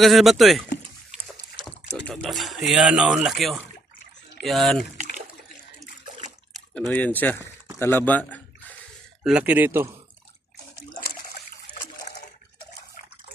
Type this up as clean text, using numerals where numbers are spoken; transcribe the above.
Kasi bato eh. Yan oh, ang laki oh. Yan. Ano yan siya? Talaba. Laki dito.